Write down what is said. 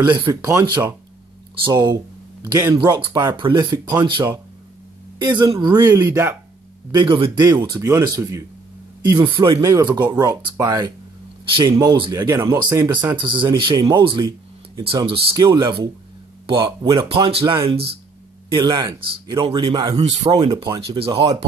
Prolific puncher. So getting rocked by a prolific puncher isn't really that big of a deal, to be honest with you. Even Floyd Mayweather got rocked by Shane Mosley. Again, I'm not saying DosSantos is any Shane Mosley in terms of skill level, but when a punch lands, it lands. It don't really matter who's throwing the punch. If it's a hard punch,